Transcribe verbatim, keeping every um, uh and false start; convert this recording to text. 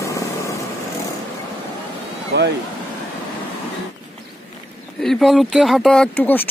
ভাই। এই বালুতে হাঁটা একটু কষ্ট।